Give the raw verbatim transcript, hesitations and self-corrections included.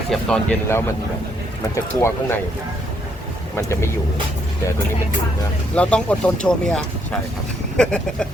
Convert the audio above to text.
เสียบตอนเย็นแล้วมันแบบมันจะกลัวข้างใน มันจะไม่อยู่ แต่ตัวนี้มันอยู่นะ เราต้องอดทนโชว์เมีย ใช่ครับ